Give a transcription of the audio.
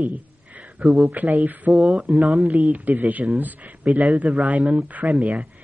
Who will play 4 non-league divisions below the Ryman Premier.